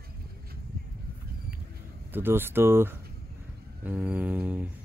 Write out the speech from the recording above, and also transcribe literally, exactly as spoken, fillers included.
तो दोस्तों।